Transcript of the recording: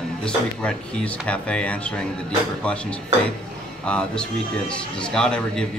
This week we're at Keys Cafe answering the deeper questions of faith. This week it's, does God ever give you